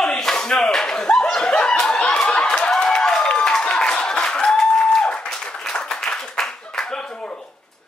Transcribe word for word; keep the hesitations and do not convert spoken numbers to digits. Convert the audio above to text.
Johnny Snow. Doctor Horrible.